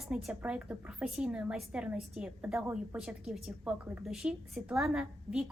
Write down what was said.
Учасниця проєкту професійної майстерності педагогів-початківців «Поклик душі» Світлана.